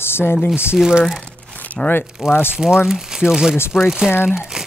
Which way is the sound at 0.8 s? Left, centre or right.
Centre.